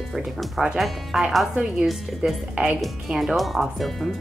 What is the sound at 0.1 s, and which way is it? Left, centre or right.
Speech, centre.